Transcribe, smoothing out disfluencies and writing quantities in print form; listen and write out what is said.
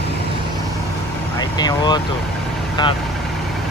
Aí tem outro.